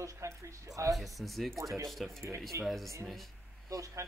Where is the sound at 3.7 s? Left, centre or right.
Right.